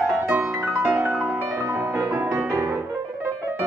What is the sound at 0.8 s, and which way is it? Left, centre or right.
Music, right.